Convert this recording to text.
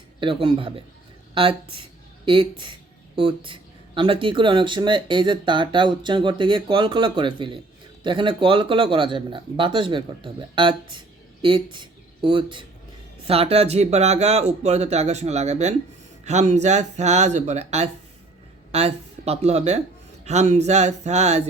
এরকমভাবে আত, ইত, উত। আমরা কী করি অনেক সময় এই যে তাটা উচ্চারণ করতে গিয়ে কলকলা করে ফেলি, তো এখানে কলকলা করা যাবে না, বাতাস বের করতে হবে। আত, ইত, উত। সাটা জিহ্বার আগা উপরে তাতে আগার সঙ্গে লাগাবেন। হামজা সা জবর আস, আস পাতলা হবে। হামজা সা।